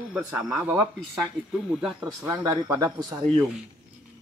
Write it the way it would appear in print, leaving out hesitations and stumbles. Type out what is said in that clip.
Bersama bahwa pisang itu mudah terserang daripada fusarium.